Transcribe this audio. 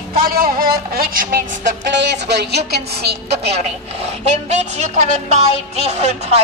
Italian word which means the place where you can see the beauty. In which you can admire different types.